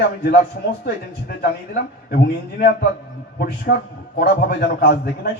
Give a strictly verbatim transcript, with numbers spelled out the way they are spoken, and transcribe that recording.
আমি জেলার সমস্ত এজেন্সিদের জানিয়ে দিলাম এবং ইঞ্জিনিয়ারটা পরিষ্কার কড়াভাবে যেন কাজ দেখে নেয়।